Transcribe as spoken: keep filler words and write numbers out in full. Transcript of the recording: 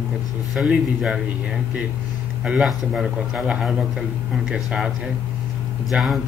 उनको तसल्ली दी जा रही है कि अल्लाह तबारक व तआला हर वक्त उनके साथ है। जहाँ।